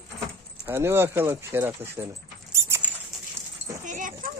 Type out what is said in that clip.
Hani bakalım kerata seni. Kerata.